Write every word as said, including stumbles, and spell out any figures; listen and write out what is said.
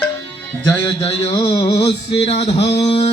Joy Joy Shri Radha.